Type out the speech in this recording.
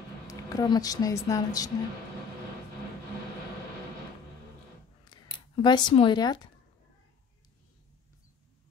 Кромочная, изнаночная. Восьмой ряд.